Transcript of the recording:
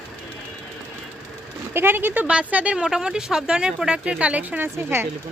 এখানে কিন্তু বাচ্চাদের মোটামুটি সব ধরনের প্রোডাক্টের কালেকশন আছে। হ্যাঁ।